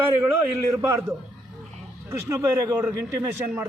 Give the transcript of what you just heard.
ಅಧಿಕಾರಿಗಳು ಇಲ್ಲಿ ಇರಬಾರ್ದು. ಕೃಷ್ಣ ಬೈರೇಗೌಡರಿಗೆ ಇಂಟಿಮೇಷನ್ ಮಾಡ್ತಾರೆ.